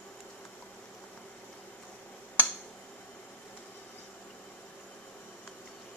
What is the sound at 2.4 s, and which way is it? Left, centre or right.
Finger snapping, left.